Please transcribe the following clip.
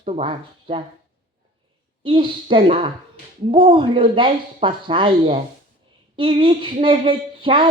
Користувався. Істина, Бог людей спасає, і вічне життя.